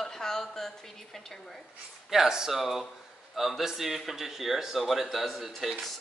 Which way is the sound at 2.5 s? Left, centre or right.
Centre.